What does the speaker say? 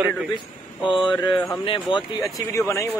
Rupees. और हमने बहुत ही अच्छी वीडियो बनाई। वो।